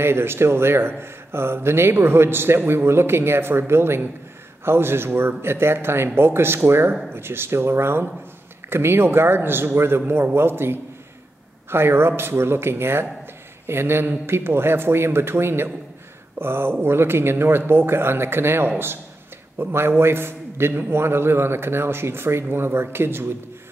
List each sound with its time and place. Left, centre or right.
0.0 s a man's voice: right